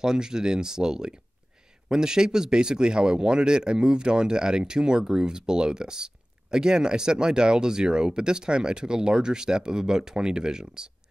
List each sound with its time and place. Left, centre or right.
0.0 s speech: centre